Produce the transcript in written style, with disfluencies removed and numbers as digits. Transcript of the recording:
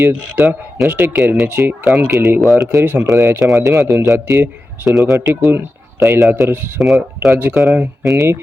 नष्ट करण्याचे काम केले. वारकरी संप्रदायाच्या माध्यमातून जातीय सलोखा टिकून राहिला, तर राजकारण्यांनी.